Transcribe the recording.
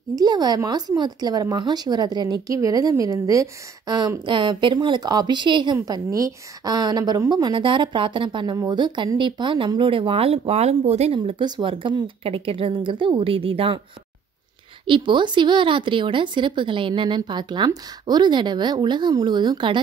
இதில் மாசி மாதத்தில் வர மகா சிவராத்திரி அன்னைக்கு விரதம் இருந்து பெருமாளுக்கு அபிஷேகம் பண்ணி நம்ம ரொம்ப மனதார பிரார்த்தனை பண்ணும்போது கண்டிப்பாக நம்மளுடைய வாழும்போதே நம்மளுக்கு ஸ்வர்க்கம் கிடைக்கிறதுங்கிறது உறுதி தான். இப்போது சிவராத்திரியோட சிறப்புகளை என்னென்னு பார்க்கலாம். ஒரு தடவை உலகம் முழுவதும் கடல்